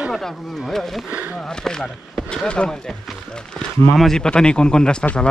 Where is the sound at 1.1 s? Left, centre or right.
Right.